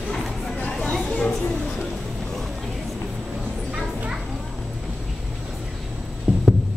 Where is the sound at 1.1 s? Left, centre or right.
Centre.